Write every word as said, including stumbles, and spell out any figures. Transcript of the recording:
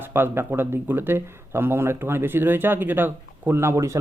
আশপাশ বাঁকুড়ার দিকগুলোতে সম্ভাবনা একটুখানি বেশি রয়েছে। আর কিছুটা খুলনা, বরিশাল।